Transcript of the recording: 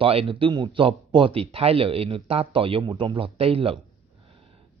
Tod es nws twb mus txog puag tim Thaib lawm es nws tab tom yuav mus rau Nplog teb lawm.